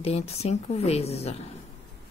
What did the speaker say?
Dentro 5 vezes, ó.